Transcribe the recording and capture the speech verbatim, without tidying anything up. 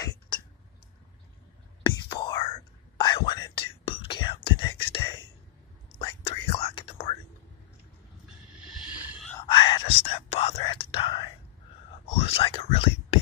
Before I went into boot camp the next day, like three o'clock in the morning, I had a stepfather at the time who was like a really big